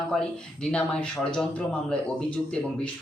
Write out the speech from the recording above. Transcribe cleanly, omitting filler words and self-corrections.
Dynamite ষড়যন্ত্র মামলায় অভিযুক্ত এবং।